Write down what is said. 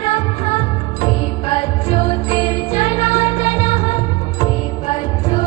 दीपज्योतिर्जनार्दनः।